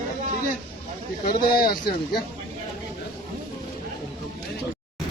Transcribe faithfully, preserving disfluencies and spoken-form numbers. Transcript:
ठीक है, ये कर दिया है आज से अभी क्या।